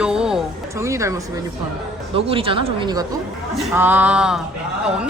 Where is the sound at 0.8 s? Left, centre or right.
Centre.